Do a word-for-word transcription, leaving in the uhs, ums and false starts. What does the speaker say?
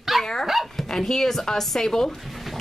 There, and he is a sable.